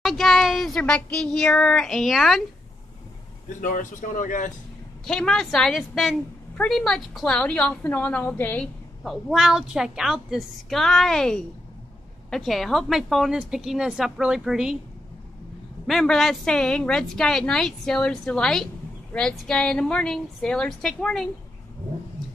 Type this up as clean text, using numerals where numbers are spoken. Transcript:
Hi guys, Rebecca here, and it's Norris. What's going on, guys? Came outside. It's been pretty much cloudy off and on all day, but wow, check out the sky. Okay, I hope my phone is picking this up really pretty. Remember that saying, red sky at night, sailor's delight. Red sky in the morning, sailors take warning.